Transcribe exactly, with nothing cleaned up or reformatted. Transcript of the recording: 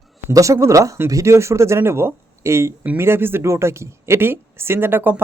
দর্শক বন্ধুরা, ভিডিওর শুরুতে জেনে নেব এই মিরাভিস ডুওটা কি। এটি সিনজেন্টা কোম্পানি।